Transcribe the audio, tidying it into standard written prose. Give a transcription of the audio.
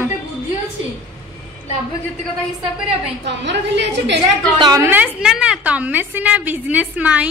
ବୁଦ୍ଧି ଅଛି ଲାଭ କ୍ଷତି କଥା ହିସାବ କରିବା ପାଇଁ? ତମର ଖାଲି ଅଛି। ତମେ ନା ନା, ତମେ ସିନା ବିଜନେସ।